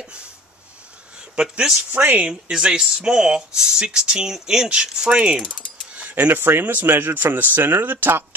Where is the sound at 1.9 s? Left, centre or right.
Right.